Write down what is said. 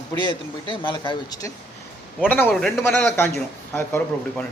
இப்படியே எடுத்துன்னு போயிட்டு மேலே காய வச்சுட்டு உடனே ஒரு 2 மணி நேரம் காஞ்சிடும். அது கருவேப்பிலை இப்படி பண்ணிட்டு.